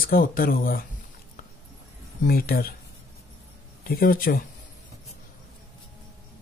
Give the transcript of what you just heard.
इसका उत्तर होगा, मीटर। ठीक है बच्चों।